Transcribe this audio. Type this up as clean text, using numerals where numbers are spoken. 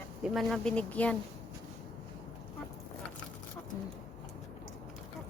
Di man lang binigyan.